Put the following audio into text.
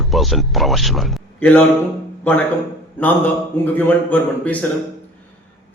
100% professional. எல்லாருக்கும் வணக்கம். நான் தான் உங்க விமல் வர்மன் பேசுறேன்.